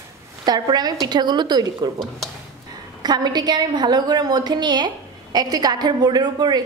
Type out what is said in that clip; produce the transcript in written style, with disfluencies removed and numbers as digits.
তারপরে আমি পিঠাগুলো তৈরি করব। খামিটিকে আমি ভালো করে মথে নিয়ে একটি কাঠের বোর্ডের উপর।